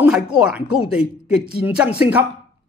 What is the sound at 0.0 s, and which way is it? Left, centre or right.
Speech, centre.